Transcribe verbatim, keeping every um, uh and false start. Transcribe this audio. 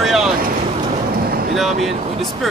On. You know what I mean? With the spirit.